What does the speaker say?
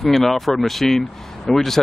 In an off-road machine, and we just had